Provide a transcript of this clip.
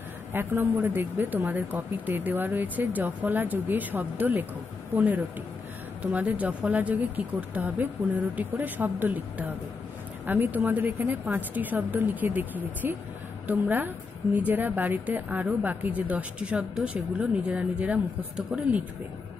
1 নম্বরে দেখবে তোমাদের কপিতে দেওয়া রয়েছে জফলা যোগে শব্দ লেখো 15টি। তোমাদের জফলা যোগে কি করতে হবে? 15টি করে শব্দ লিখতে হবে। আমি তোমাদের এখানে 5টি শব্দ লিখে দেখিয়েছি। তোমরা নিজেরা বাড়িতে আরও বাকি যে 10টি শব্দ সেগুলো নিজেরা নিজেরা মুখস্থ করে লিখবে।